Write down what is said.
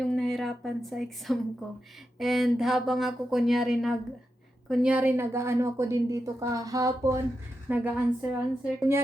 Yung nahirapan sa exam ko. And habang ako kunyari nag-aano ako din dito kahapon, nag-answer-answer. Kunyari